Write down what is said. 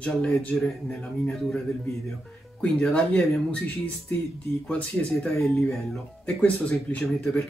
Già leggere nella miniatura del video. Quindi ad allievi e musicisti di qualsiasi età e livello, e questo semplicemente perché